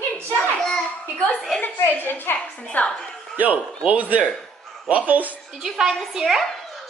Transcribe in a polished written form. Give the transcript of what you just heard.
He can check. He goes in the fridge and checks himself. Yo, what was there? Waffles? Did you find the syrup?